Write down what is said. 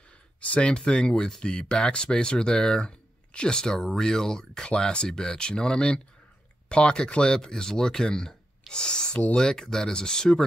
Same thing with the backspacer there. Just a real classy bitch, you know what I mean? Pocket clip is looking slick. That is a super